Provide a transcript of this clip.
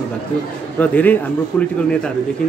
भएको थियो र धेरै हाम्रो पोलिटिकल नेताहरूदेखि।